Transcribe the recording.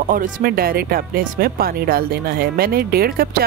और इसमें डायरेक्ट आपने इसमें पानी डाल देना है। मैंने 1.5 कप।